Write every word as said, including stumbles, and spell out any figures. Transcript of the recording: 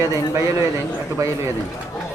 দেন, বাইয়ে লইয়ে দেন, একটু বাইয়ে লইয়ে দেন।